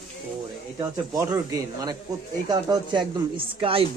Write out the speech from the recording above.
ওরে, এটা হচ্ছে বটল গ্রিন, মানে এই কালারটা হচ্ছে একদম স্কাই।